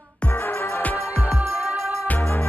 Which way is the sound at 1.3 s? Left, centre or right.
Right.